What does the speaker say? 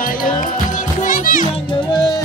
Nshuti yanjye we.